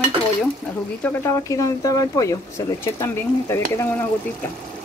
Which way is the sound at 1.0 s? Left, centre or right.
Centre.